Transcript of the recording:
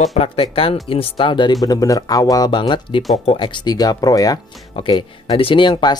Praktekkan install dari bener-bener awal banget di Poco X3 Pro ya. Oke, nah di sini yang pasti